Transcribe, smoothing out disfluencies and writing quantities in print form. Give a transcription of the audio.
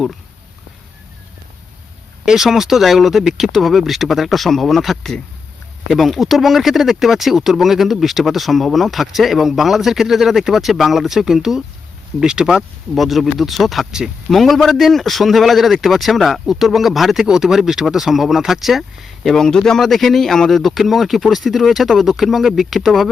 এই সমস্ত জায়গাগুলোতে বিক্ষিপ্তভাবে বৃষ্টিপাতের একটা সম্ভাবনা থাকছে। এবং উত্তরবঙ্গের ক্ষেত্রে দেখতে পাচ্ছি উত্তরবঙ্গে কিন্তু বৃষ্টিপাতের সম্ভাবনাও থাকছে। এবং বাংলাদেশের ক্ষেত্রে যেটা দেখতে পাচ্ছি, বাংলাদেশেও কিন্তু বৃষ্টিপাত বজ্রবিদ্যুৎ সহ থাকছে। মঙ্গলবারের দিন সন্ধেবেলা যেটা দেখতে পাচ্ছি আমরা, উত্তরবঙ্গে ভারী থেকে অতি ভারী বৃষ্টিপাতের সম্ভাবনা থাকছে। এবং যদি আমরা দেখে নিই আমাদের দক্ষিণবঙ্গের কী পরিস্থিতি রয়েছে, তবে দক্ষিণবঙ্গে বিক্ষিপ্তভাবে।